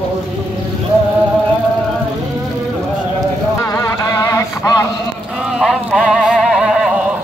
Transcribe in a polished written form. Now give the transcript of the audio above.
أكبر. الله.